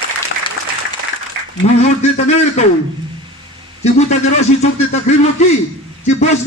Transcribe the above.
موږ ووټ دې ته نه ورکوو چې موږ ته دې راشي څوک دې تقریر وکړي چې بس.